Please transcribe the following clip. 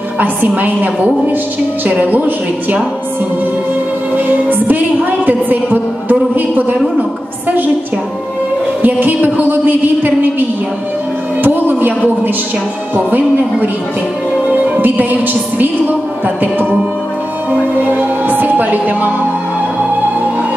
А сімейне вогнище – джерело життя сім'ї. Зберігайте цей дорогий подарунок все життя. Який би холодний вітер не віяв, полум'я вогнища повинне горіти, віддаючи світло та тепло. Підпалюйте, мамо.